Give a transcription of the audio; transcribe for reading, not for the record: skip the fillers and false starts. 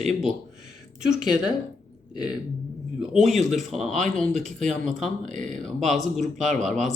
Bu. Türkiye'de 10 yıldır falan aynı 10 dakikayı anlatan bazı gruplar var. Bazı